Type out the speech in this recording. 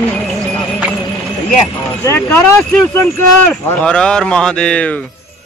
जयकारा शिव शंकर, हर हर महादेव।